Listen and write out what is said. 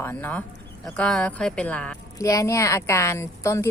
อนเนาะแล้วก็ค่อยไปล้างเพลี้ยเนี่ยอาการต้นที่